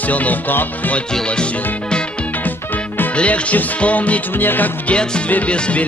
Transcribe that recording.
Все, но как хватило сил. Легче вспомнить мне, как в детстве без билета.